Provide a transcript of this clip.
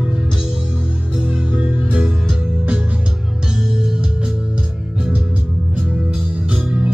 (no speech)